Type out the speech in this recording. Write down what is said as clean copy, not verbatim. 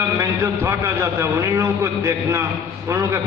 Mental thought आ जाता है, उन्हीं लोगों को देखना, उन लोगों का।